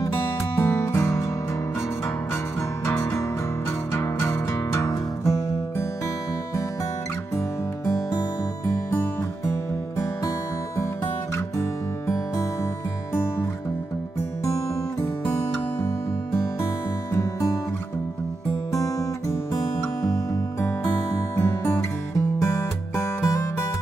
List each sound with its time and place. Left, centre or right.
0.2 s music: left
2.9 s music: left
7.3 s music: left
17.1 s music: left
18.7 s guitar: left
21.4 s music: left